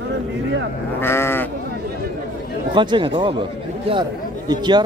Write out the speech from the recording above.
Bu qanchaga tog'a bu? 2,5. 2,5.